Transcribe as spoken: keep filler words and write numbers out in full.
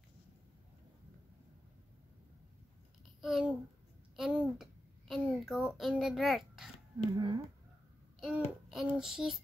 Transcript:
And and and go in the dirt. Mm-hmm. And and she's.